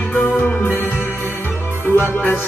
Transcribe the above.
のね。私。